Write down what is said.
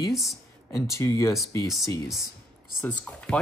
and two USB-Cs. So there's quite